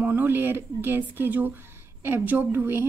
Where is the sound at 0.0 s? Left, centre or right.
Right.